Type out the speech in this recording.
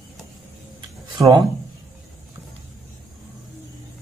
From.